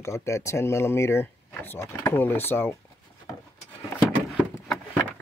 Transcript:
Got that 10 millimeter so I can pull this out.